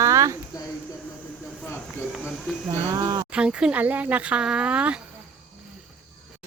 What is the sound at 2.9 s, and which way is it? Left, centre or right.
Speech, right.